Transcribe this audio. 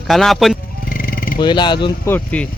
कारण आपण बैल अजून पळतोय.